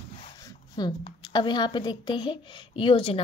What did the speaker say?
अब यहाँ पे देखते हैं योजना।